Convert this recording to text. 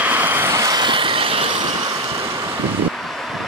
(no speech)